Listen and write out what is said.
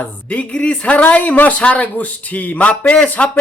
Degree ছাড়াই মশার গোষ্ঠী মাপে সাপে।